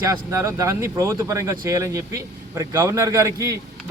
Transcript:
చేస్తున్నారో దాన్ని ప్రభుత్వ పరంగా చేయాలని చెప్పి మరి గవర్నర్ గారికి.